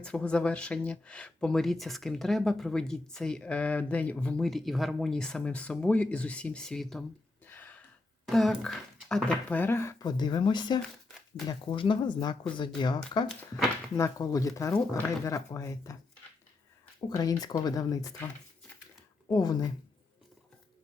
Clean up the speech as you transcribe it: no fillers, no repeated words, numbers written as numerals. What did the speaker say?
Свого завершення. Помиріться з ким треба, проведіть цей день в мирі і в гармонії з самим собою і з усім світом. Так, а тепер подивимося для кожного знаку зодіака на колоді Таро Райдера Уейта українського видавництва. Овни.